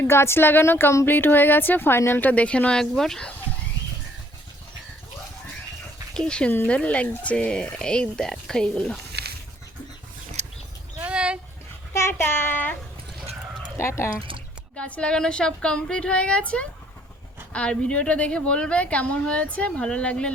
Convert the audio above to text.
গাছ লাগানো কমপ্লিট হয়ে গেছে, ফাইনালটা দেখে নাও একবার, কি সুন্দর লাগছে। এই দেখো এইগুলো। টাটা। টাটা। গাছ লাগানো সব কমপ্লিট হয়ে গেছে। আর ভিডিওটা দেখে বলবে কেমন হয়েছে, ভালো লাগলে।